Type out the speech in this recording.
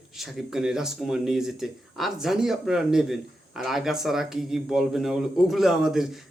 শাকিব খানের রাজকুমার নিয়ে যেতে। আর জানি আপনারা নেবেন। আর আগাছাড়া কি কি বলবে না বলবে ওগুলো আমাদের।